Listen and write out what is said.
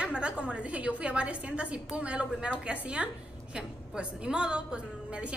¿Verdad? Como les dije, yo fui a varias tiendas y pum, era lo primero que hacían. Dije, pues ni modo, pues me decían.